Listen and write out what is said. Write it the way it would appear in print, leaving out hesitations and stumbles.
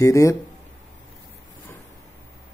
Chi tiết.